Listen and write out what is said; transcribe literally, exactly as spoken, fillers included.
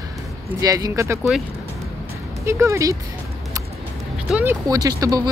Дяденька такой. И говорит, что он не хочет, чтобы вы